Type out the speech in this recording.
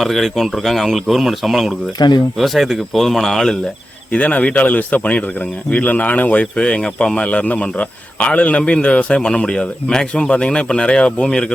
மரத்துக்கடி கொண்டு இருக்காங்க, அவங்களுக்கு கவர்மெண்ட் சம்பளம் கொடுக்குது. விவசாயத்துக்கு போதுமான ஆள் இல்லை. இதே நான் வீட்டாளர்கள் வச்சு தான் பண்ணிட்டு இருக்கிறேங்க. வீட்டில் நானும் ஒய்ஃபு எங்கள் அப்பா அம்மா எல்லாரும் தான் பண்ணுறோம். ஆளுகள் நம்பி இந்த விவசாயம் பண்ண முடியாது. மேக்ஸிமம் பார்த்தீங்கன்னா இப்போ நிறையா பூமி இருக்கிற.